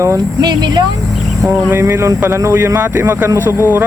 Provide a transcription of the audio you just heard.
May melon? Oh, may melon pala no. Yun, mati makan mo subura.